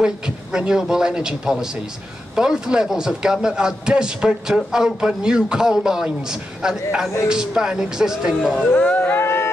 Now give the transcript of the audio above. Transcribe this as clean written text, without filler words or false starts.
Weak renewable energy policies. Both levels of government are desperate to open new coal mines and expand existing mines.